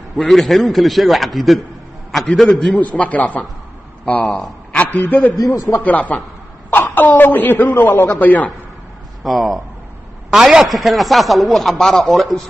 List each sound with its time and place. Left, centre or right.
0.2 s a man's voice: centre
2.7 s a man's voice: centre
5.4 s speech: left
5.8 s a man's voice: left
9.2 s a man's voice: centre